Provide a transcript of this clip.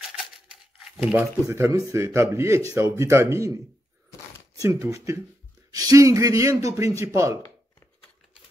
Cum v-am spus, astea nu sunt tablieci sau vitamine. Sunt tuștile. Și ingredientul principal.